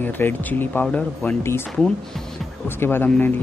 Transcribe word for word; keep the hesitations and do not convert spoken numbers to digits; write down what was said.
Red chilli powder one teaspoon. उसके बाद हमने लिया।